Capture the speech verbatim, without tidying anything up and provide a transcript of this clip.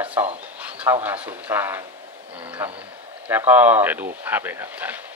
สอบเข้าหาศูนย์กลาง ครับ แล้วก็ เดี๋ยวดูภาพเลยครับอาจารย์